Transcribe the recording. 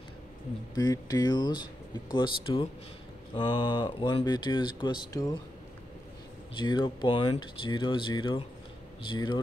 BTUs equals to 1 BTU is equals to 0.000.